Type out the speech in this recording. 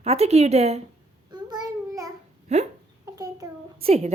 হাতে কি ওটা? হ্যাঁ, সে।